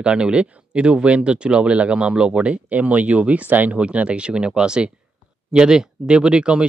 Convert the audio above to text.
Karne hoile etu van toh chulabole laga mamla opor te MOU bi sign hoi kena thakishe koina koa ase. Yate Deputy Commissioner.